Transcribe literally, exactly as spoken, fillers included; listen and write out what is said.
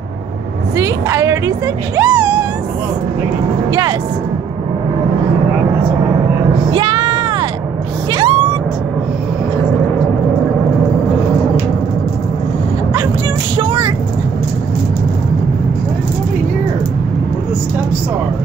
See, I already said yes. Hello, lady. Yes. Wrap this around this. Yeah. Cute. I'm too short. Right over here, where the steps are.